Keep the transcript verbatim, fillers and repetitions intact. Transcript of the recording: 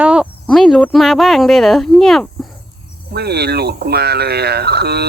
แล้วไม่หลุดมาบ้างเลยเหรอเงียบ ไม่หลุดมาเลยอ่ะ คือ